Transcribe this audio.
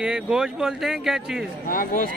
ये गोश्त बोलते हैं क्या चीज़? हाँ गोश्त।